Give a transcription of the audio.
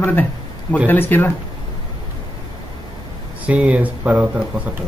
Espérate. Voltea a la izquierda. Sí, es para otra cosa, pero.